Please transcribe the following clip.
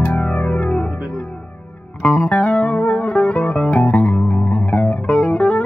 The middle.